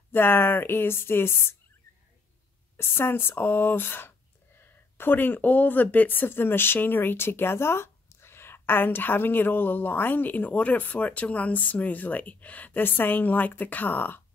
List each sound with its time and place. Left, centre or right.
0.1 s speech: left
2.8 s speech: left